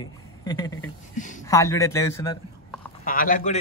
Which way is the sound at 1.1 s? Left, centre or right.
Left.